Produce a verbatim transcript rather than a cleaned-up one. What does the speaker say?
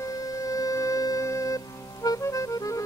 (no speech)